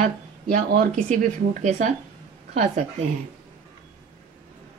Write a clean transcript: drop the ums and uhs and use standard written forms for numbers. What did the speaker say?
या और किसी भी फ्रूट के साथ खा सकते हैं।